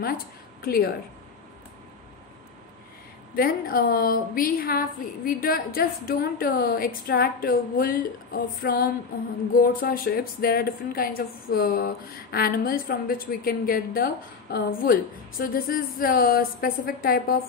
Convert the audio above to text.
Much clear. Then we just don't extract wool from goats or sheep. There are different kinds of animals from which we can get the wool. So this is a specific type of